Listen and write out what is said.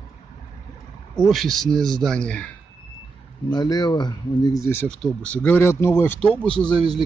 Офисное здание. Налево у них здесь автобусы. Говорят, новые автобусы завезли.